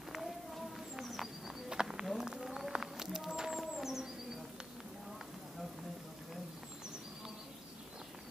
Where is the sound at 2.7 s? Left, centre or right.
Centre.